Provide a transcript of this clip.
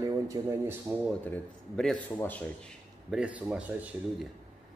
Леонтьевна не смотрит. Бред сумасшедший. Бред сумасшедший люди.